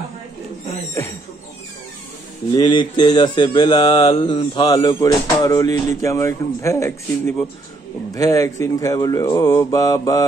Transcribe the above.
লিলির তেজ আছে বেলাল, ভালো করে ধরো লিলিকে, আমরা এখন ভ্যাকসিন দিব। ভ্যাকসিন খায় বলবে ও বাবা।